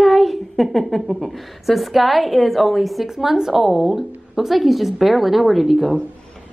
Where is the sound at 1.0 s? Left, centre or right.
Centre.